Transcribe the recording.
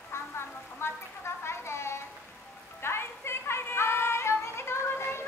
3番の止まってくださいです。大正解です。はい、おめでとうございます。